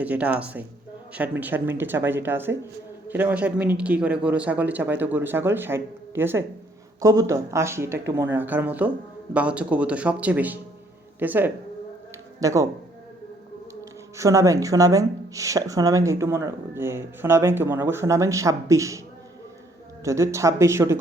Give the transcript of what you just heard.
যেটা আছে 60 মিনিট, 60 মিনিটে চাপায় যেটা আছে সেটা আমার 60 মিনিট কী করে গরু ছাগলে চাপায়, তো গরু ছাগল 60, ঠিক আছে। কবুতর 80, এটা একটু মনে রাখার মতো, বা হচ্ছে কবুতর সবচেয়ে বেশি, ঠিক আছে। দেখো সোনা ব্যাংক, সোনা ব্যাংক, সোনা ব্যাংক একটু মনে, যে সোনা ব্যাংককে মনে রাখবো, সোনা ব্যাংক 26, যদিও 26 সঠিক।